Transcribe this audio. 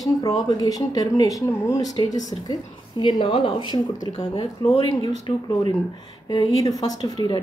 Propagation, termination மூணு stages இருக்குது. இங்கே நாலு ஆப்ஷன் கொடுத்துருக்காங்க. Chlorine gives two chlorine, இது ஃபஸ்ட்டு ஃப்ரீ.